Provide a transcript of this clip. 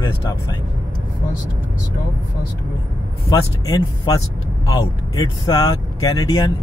Stop sign. First stop, first go. First in, first out. It's a Canadian.